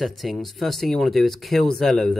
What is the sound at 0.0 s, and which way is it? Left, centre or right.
Speech, centre.